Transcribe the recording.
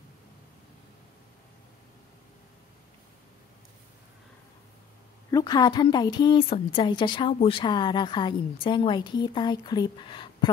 ลูกค้าท่านใดที่สนใจจะเช่าบูชาราคาอิ่มแจ้งไว้ที่ใต้คลิป